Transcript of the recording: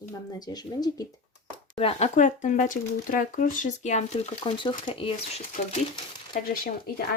I mam nadzieję, że będzie git. Dobra, akurat ten bacik był trochę krótszy, zgięłam tylko końcówkę i jest wszystko git. Także się idealnie.